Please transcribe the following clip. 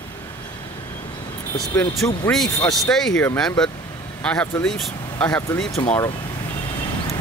It's been too brief a stay here, man, but I have to leave. I have to leave tomorrow.